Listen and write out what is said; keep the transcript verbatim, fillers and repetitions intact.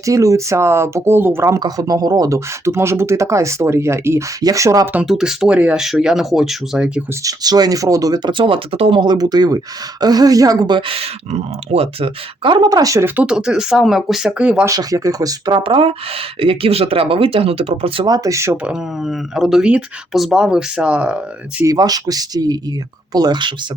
Втілюються по колу в рамках одного роду. Тут може бути і така історія. І якщо раптом тут історія, що я не хочу за якихось членів роду відпрацьовувати, то то могли бути і ви. Якби, м, от. Карма пращурів, тут от саме косяки ваших якихось пра-пра, які вже треба витягнути, пропрацювати, щоб м, родовід позбавився цієї важкості і як полегшився.